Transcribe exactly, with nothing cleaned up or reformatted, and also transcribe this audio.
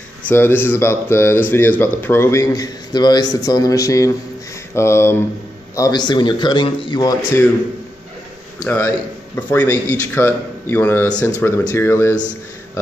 So this is about the, this video is about the probing device that's on the machine. Um, obviously when you're cutting, you want to, uh, before you make each cut, you want to sense where the material is.